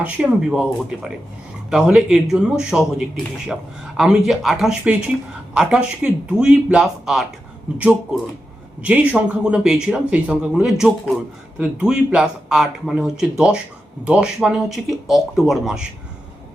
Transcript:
মাসে আমি বিবাহ হতে পারে। তাহলে এর জন্য সহজ একটি হিসাব, আমি যে 28 পেয়েছি, 28কে 2 + 8 যোগ করুন, যেই সংখ্যাগুলো পেয়েছিলাম সেই সংখ্যাগুলোকে যোগ করুন। তাহলে 2 + 8 মানে হচ্ছে 10, 10 মানে হচ্ছে কি অক্টোবর মাস।